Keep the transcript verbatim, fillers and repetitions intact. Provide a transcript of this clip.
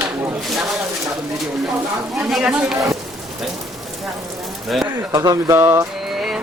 안녕히 가세요. 네. 감사합니다. 네.